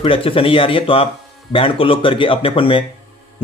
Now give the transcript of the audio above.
Speed अच्छे से नहीं आ रही है तो आप बैंड को लॉक करके अपने फोन में।